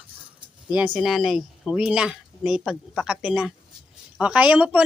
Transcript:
Yan si nanay. Uwi na. Naipagpakape na. O, kaya mo po.